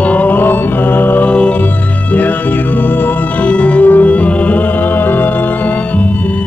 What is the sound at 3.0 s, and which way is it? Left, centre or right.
Music, left.